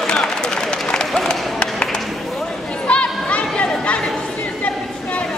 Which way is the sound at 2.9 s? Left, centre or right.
Left.